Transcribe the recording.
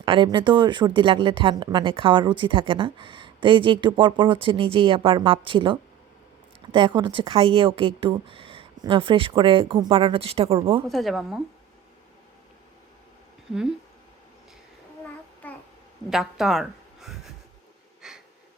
আর এমনিতেও সর্দি লাগলে ঠান্ডা মানে খাওয়ার রুচি থাকে না। তো এই যে একটু পরপর হচ্ছে নিজেই আবার মাপছিল। তো এখন হচ্ছে খাইয়ে ওকে একটু ফ্রেশ করে ঘুম পাড়ানোর চেষ্টা করব। কোথায় যাবা আম্মু? হুম, ডাক্তার।